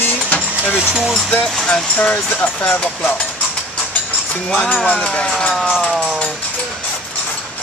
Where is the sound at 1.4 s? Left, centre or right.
Centre.